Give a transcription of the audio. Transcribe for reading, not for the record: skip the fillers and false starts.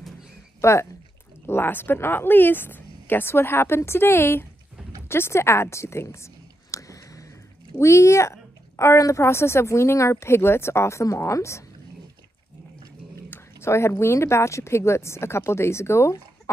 But last but not least, guess what happened today? Just to add to things. We are in the process of weaning our piglets off the moms. So I had weaned a batch of piglets a couple days ago.